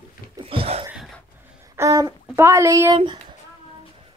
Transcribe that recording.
Bye, Liam.